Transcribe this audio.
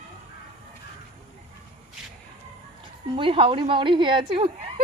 মুই হাউড়ি মাউড়ি হয়ে আছি।